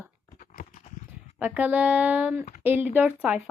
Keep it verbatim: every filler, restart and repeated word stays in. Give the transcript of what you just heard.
Bakalım, elli dört sayfa.